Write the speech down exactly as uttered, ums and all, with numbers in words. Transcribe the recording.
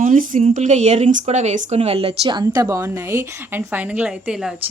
Only సింపుల్గా ear rings కూడా వేసుకొని వెళ్ళొచ్చు, అంత బాగున్నాయి. అండ్ ఫైనల్గా అయితే ఇలా వచ్చింది.